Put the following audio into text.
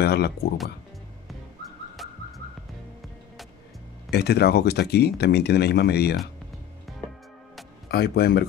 Voy a dar la curva. Este trabajo que está aquí también tiene la misma medida. Ahí pueden ver.